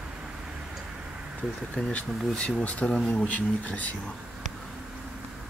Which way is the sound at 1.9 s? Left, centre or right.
Left.